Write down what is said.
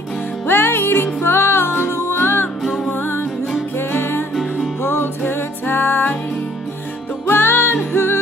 Waiting for the one who can hold her tight, the one who.